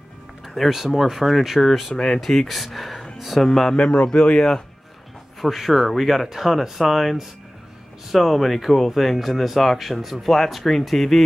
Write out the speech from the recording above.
There's some more furniture, some antiques, some memorabilia for sure. We got a ton of signs. So many cool things in this auction. Some flat screen TV.